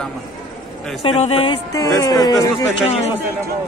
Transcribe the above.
Pero de estos pequeñitos tenemos.